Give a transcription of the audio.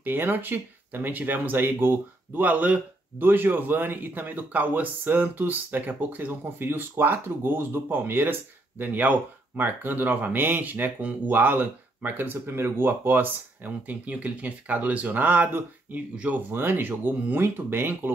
Pênalti. Também tivemos aí gol do Alan, do Giovani e também do Cauã Santos. Daqui a pouco vocês vão conferir os 4 gols do Palmeiras. Daniel marcando novamente, né, com o Alan marcando seu primeiro gol após um tempinho que ele tinha ficado lesionado. E o Giovani jogou muito bem, colocou